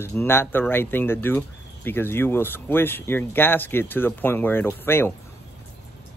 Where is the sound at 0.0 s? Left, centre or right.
Centre.